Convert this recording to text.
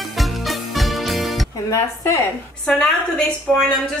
And that's it. So now to this point, I'm just